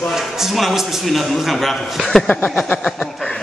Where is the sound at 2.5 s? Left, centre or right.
Left.